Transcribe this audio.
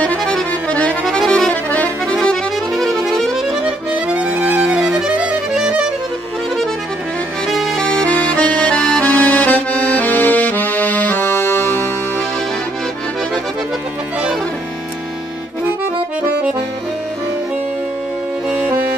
(no speech)